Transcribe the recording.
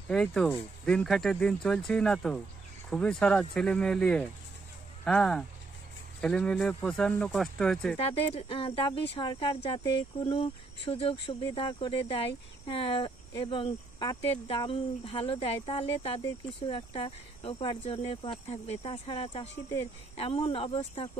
এই তো দিন খাটে দিন চলছেই না তো, খুবই সারা ছেলে মেয়ে নিয়ে। হ্যাঁ, ছেলে মেয়ে নিয়ে প্রচণ্ড কষ্ট হয়েছে। তাদের দাবি সরকার যাতে কোনো সুযোগ সুবিধা করে দেয় এবং পাটের দাম ভালো দেয়, তাহলে তাদের কিছু একটা উপার্জনের পথ থাকবে। তাছাড়া চাষিদের এমন অবস্থা।